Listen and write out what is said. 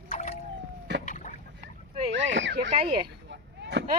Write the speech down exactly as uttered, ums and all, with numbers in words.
ओय, ओय, हे काय आहे?